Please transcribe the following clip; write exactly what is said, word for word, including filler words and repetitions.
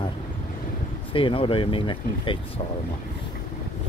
Széna, oda jön még nekünk egy szalma.